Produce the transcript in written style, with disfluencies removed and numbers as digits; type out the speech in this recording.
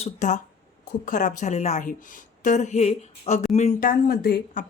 सुद्धा खूप खराब झालेला आहे. तर हे मिनिटांमध्ये.